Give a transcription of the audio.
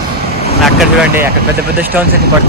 అక్కడ చూడండి, అక్కడ పెద్ద పెద్ద స్టోన్స్ అయితే పడుతున్నాయి.